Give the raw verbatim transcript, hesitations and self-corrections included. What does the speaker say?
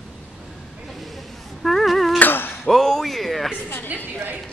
Oh yeah! Nifty, right?